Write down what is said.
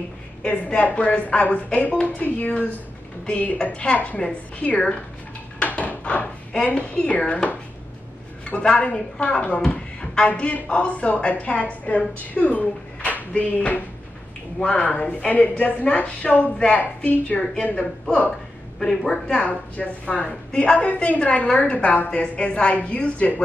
Is that whereas I was able to use the attachments here and here without any problem, I did also attach them to the wand, and it does not show that feature in the book, but it worked out just fine. The other thing that I learned about this as I used it